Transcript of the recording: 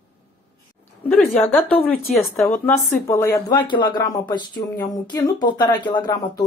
Друзья, готовлю тесто. Вот насыпала я 2 килограмма почти у меня муки, ну 1,5 килограмма.